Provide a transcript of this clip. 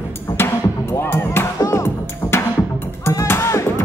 Wow.